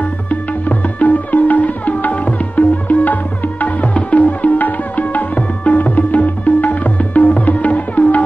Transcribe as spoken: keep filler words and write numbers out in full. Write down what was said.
(no speech)